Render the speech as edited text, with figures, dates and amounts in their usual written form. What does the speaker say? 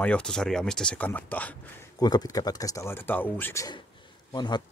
Johtosarjaa, mistä se kannattaa, kuinka pitkä pätkä sitä laitetaan uusiksi. Vanhat.